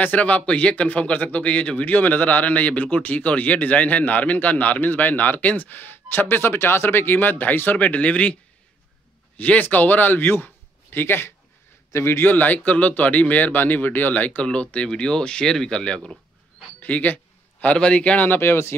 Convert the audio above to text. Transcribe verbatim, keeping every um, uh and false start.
मैं सिर्फ आपको ये कंफर्म कर सकता हूँ कि ये जो वीडियो में नजर आ रहा है ना, ये बिल्कुल ठीक है। और ये डिज़ाइन है नार्मिन का, नार्मिन बाय नार्किन्स, छब्बीस सौ पचास रुपये कीमत, ढाई सौ रुपये डिलीवरी। ये इसका ओवरऑल व्यू, ठीक है। तो वीडियो लाइक कर लो, ਤੁਹਾਡੀ ਮਿਹਰਬਾਨੀ, वीडियो लाइक कर लो ਤੇ वीडियो शेयर भी कर लिया करो, ठीक है। हर बारी कहना ना ਪਿਆ। वसीम।